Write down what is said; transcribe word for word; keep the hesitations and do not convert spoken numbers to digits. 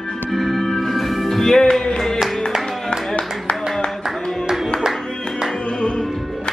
Yay! Happy birthday to you.